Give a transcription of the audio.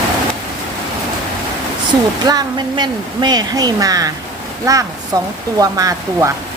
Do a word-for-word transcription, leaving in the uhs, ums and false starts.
สูตรล่างแม่นๆ แม่ให้มา ล่างสองตัวมาตัว